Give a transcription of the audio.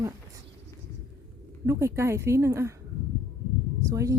ดูไกลๆสีหนึ่งอะ สวยจ